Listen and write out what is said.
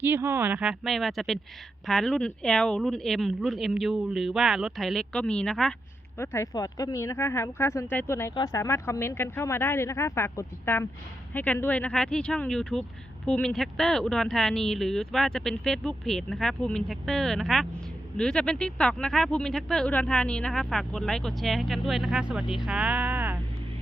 ยี่ห้อนะคะ ไม่ว่าจะเป็นผานรุ่น L รุ่น M รุ่น MU หรือว่ารถไถเล็กก็มีนะคะ รถไถฟอร์ดก็มีนะคะ หากลูกค้าสนใจตัวไหนก็สามารถคอมเมนต์กันเข้ามาได้เลยนะคะ ฝากกดติดตามให้กันด้วยนะคะ ที่ช่อง YouTube ภูมินแท็กเตอร์อุดรธานี หรือว่าจะเป็น Facebook Page นะคะภูมินแท็กเตอร์นะคะ หรือจะเป็น TikTok นะคะภูมินแท็กเตอร์อุดรธานีนะคะ ฝากกดไลค์กดแชร์ให้กันด้วยนะคะ สวัสดีค่ะ